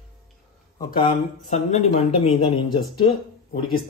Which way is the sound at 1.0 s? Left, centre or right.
Left.